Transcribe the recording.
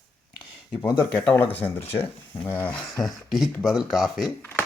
இப்போ வந்து ஒரு கெட்ட வழக்கம் சேர்ந்துருச்சு, டீக்கு பதில் காஃபி.